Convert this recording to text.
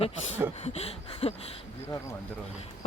미라로 만들어내.